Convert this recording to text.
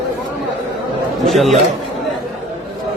ইনশাল্লাহ।